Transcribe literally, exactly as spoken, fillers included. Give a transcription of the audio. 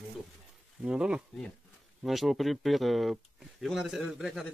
Неудобно. Неудобно? Нет. Значит, его при, при это... Его надо, блядь, надо.